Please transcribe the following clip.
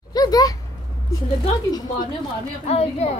لگا کی مارنے مارنے اپنی مڑی کی مارنے۔